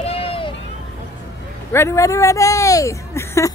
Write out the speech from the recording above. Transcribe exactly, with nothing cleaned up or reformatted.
Ready, ready, ready!